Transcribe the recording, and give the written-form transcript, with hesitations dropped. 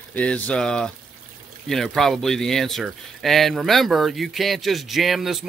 is, you know, probably the answer. And remember, you can't just jam this